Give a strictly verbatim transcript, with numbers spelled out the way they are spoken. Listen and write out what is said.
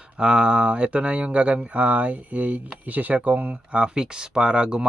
Uh, ito na yung gagam uh, i-share kong uh, fix para gumana.